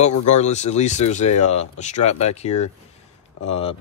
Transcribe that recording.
But regardless, at least there's a strap back here.